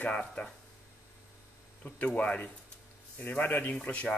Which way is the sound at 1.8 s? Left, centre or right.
Left.